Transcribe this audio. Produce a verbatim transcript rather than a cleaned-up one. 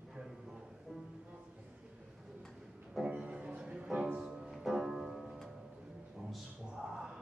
Bonsoir.